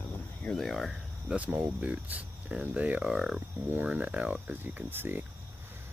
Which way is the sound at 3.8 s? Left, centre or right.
Centre.